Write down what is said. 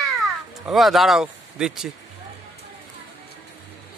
বাবা দাঁড়াও দিচ্ছি।